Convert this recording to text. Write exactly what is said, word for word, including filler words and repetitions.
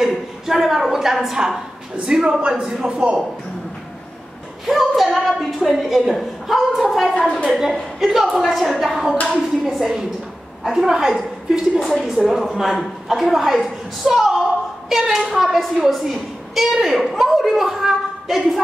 Jwale ba re o tla ntsha zero point zero four. Ge o tsena ka Bitcoin ena, ga o ntsha five hundred, e tlo gola tšhelete ya gago ka fifty percent. A ke re bagaetsho, fifty percent is a lot of money. A ke re bagaetsho? So e reng gape C O C? E re mo godimo ga thirty-five.